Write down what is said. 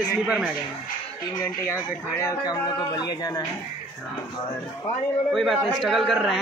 Sleeper में आ गए हैं। 3 घंटे यहाँ पे खड़े होकर हम लोग को बलिया जाना है। और कोई बात नहीं, स्ट्रगल कर रहे हैं।